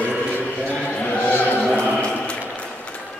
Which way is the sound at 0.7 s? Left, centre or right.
Left.